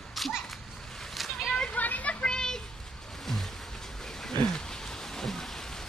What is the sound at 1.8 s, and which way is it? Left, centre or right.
Children playing, left.